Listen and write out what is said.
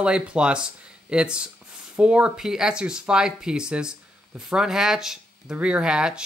Plus. It's actually it's 5 pieces. The front hatch, the rear hatch.